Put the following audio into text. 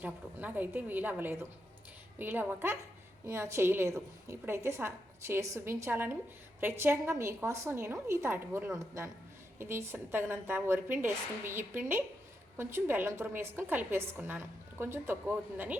అప్పుడు నాకైతే వీలు అవ్వలేదు, వీలవ్వక చేయలేదు. ఇప్పుడైతే చేసి చూపించాలని ప్రత్యేకంగా మీకోసం నేను ఈ తాటిబూరెలు వండుతున్నాను. ఇది తగినంత వరిపిండి వేసుకుని బియ్య పిండి కొంచెం బెల్లం తురుము వేసుకుని కలిపేసుకున్నాను. కొంచెం తక్కువ అవుతుందని.